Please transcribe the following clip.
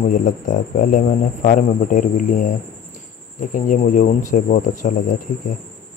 मुझे लगता है। पहले मैंने फार्म में बटेर भी लिए हैं, लेकिन ये मुझे उनसे बहुत अच्छा लगा, ठीक है।